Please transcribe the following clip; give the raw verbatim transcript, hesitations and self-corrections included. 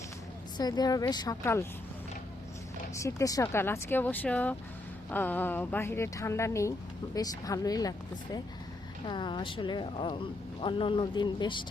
Saudi আরবের সকাল, শীতের সকাল। আজকে অবশ্য বাহিরে ঠান্ডা নেই, বেশ ভালোই লাগতেছে। আসলে অন্য অন্য দিন বেশ।